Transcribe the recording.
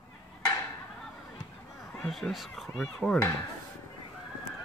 I was just recording.